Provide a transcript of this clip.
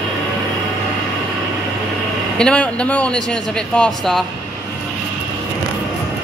You know, the motor on this unit is a bit faster.